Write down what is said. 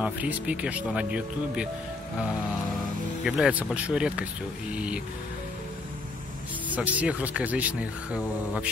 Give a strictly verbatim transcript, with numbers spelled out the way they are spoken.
фриспике, что на ютубе, является большой редкостью. И со всех русскоязычных вообще.